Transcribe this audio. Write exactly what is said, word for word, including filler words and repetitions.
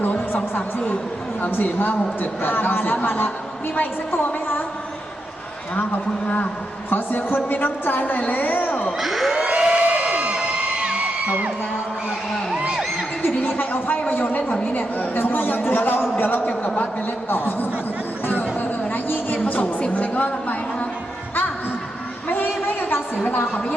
โหลหนึ่งสองสามสี่ สามสี่ห้าหกเจ็ดแปดเก้า มา สิบ แล้วมาแล้ว มีมาอีกสักตัวไหมคะอ่าขอบคุณค่ะ ขอเสียงคนมีน้ำใจหน่อยเร็ว ขอบคุณครับน่ารักมาก อยู่ดีๆ ใครเอาไพ่มาโยนเล่นแถวนี้เนี่ย เขามาอย่าง เดี๋ยวเราเดี๋ยวเราเก็บกลับบ้านไปเล่นต่อ เออเออเออนะยี่เอ็นผสมสิบอะไรก็ว่ากันไปนะคะอ่ะไม่ให้ไม่ให้เกิดการเสียเวลาขออนุญาต